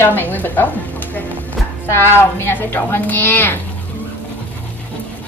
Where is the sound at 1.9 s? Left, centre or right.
Left.